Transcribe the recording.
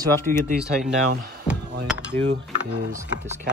So after you get these tightened down, all you gotta do is get this cap.